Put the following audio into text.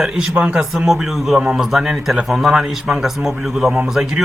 İş Bankası mobil uygulamamızdan, yani telefondan hani İş Bankası mobil uygulamamıza giriyoruz.